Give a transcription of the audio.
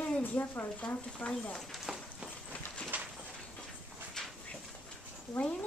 And Jeff are about to find out. Lan.